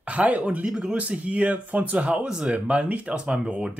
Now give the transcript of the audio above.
Hi und liebe Grüße hier von zu Hause, mal nicht aus meinem Büro,